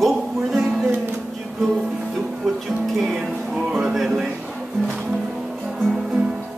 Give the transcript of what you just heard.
Go where they let you go, do what you can for that land.